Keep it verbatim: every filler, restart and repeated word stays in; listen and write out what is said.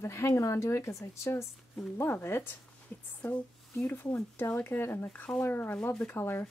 I've been hanging on to it because I just love it. It's so beautiful and delicate, and the color, I love the color.